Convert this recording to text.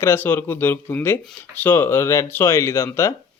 Acres వరకు దొరుకుతుంది. So red soil ఇదంతా.